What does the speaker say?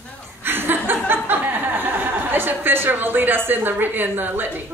Bishop Fisher will lead us in the litany.